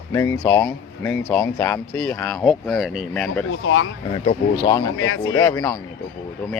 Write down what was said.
หนึ่ง สอง หนึ่ง สอง สาม สี่ ห้า หก เออ นี่แม่นเบิด ตัวผู้สอง เออ ตัวผู้สองนั่น ตัวผู้เด้อพี่น้อง นี่ตัวผู้ ตัวแม่